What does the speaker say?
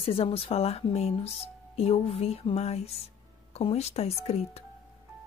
Precisamos falar menos e ouvir mais, como está escrito.